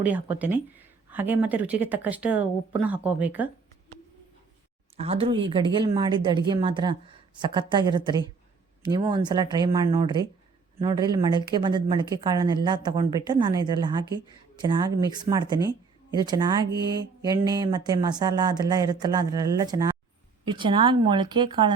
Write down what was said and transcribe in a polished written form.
ಪುಡಿ ಹಾಕ್ಕೋತೀನಿ. ಹಾಗೆ ಮತ್ತು ರುಚಿಗೆ ತಕ್ಕಷ್ಟು ಉಪ್ಪನ್ನು ಹಾಕೋಬೇಕು. ಆದರೂ ಈ ಗಡಿಗೆಲಿ ಮಾಡಿದ ಅಡುಗೆ ಮಾತ್ರ ಸಖತ್ತಾಗಿರುತ್ತೆ ರೀ. ನೀವು ಒಂದು ಸಲ ಟ್ರೈ ಮಾಡಿ ನೋಡಿರಿ. ನೋಡಿರಿ, ಇಲ್ಲಿ ಮೊಳಕೆ ಬಂದದ್ದು ಮೊಳಕೆ ಕಾಳನ್ನೆಲ್ಲ ತೊಗೊಂಡ್ಬಿಟ್ಟು ನಾನು ಇದರಲ್ಲಿ ಹಾಕಿ ಚೆನ್ನಾಗಿ ಮಿಕ್ಸ್ ಮಾಡ್ತೀನಿ. ಇದು ಚೆನ್ನಾಗಿ ಎಣ್ಣೆ ಮತ್ತು ಮಸಾಲ ಅದೆಲ್ಲ ಇರುತ್ತಲ್ಲ, ಅದರೆಲ್ಲ ಚೆನ್ನಾಗಿ ಇದು ಚೆನ್ನಾಗಿ ಮೊಳಕೆ ಕಾಳು.